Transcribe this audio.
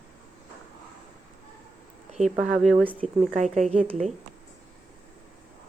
हे पहा व्यवस्थित मी काय काय घेतले.